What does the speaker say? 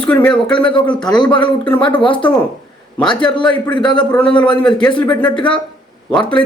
మీద ఒకరి మీద ఒకరు తలలు పగలు కొట్టుకున్న మాట వాస్తవం. మాచర్లలో ఇప్పటికి దాదాపు 200 మంది మీద కేసులు పెట్టినట్టుగా వార్తలు.